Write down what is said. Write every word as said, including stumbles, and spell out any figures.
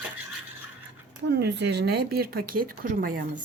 Bunun üzerine bir paket kuru mayamızı.